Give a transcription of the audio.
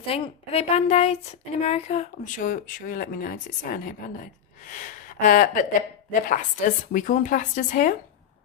Think, are they Band-Aids in America? I'm sure you'll let me know. Does it say on here, Band-Aids? But they're plasters. We call them plasters here.